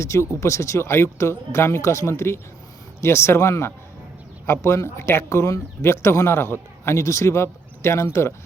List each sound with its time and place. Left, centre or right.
0.0 s a man's voice: left